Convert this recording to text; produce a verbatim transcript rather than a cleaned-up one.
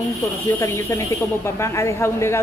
Conocido cariñosamente como Bambán, ha dejado un legado.